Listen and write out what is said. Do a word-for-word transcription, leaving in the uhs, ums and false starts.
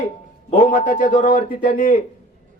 बहुमताच्या जोरावरती त्यांनी.